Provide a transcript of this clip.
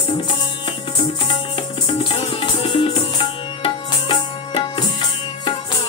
(no speech)